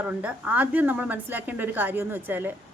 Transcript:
ആദ്യം നമ്മൾ മനസ്സിലാക്കേണ്ട ഒരു കാര്യമെന്ന് വെച്ചാൽ,